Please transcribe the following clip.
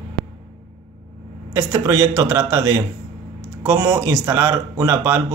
Este proyecto trata de cómo instalar una válvula.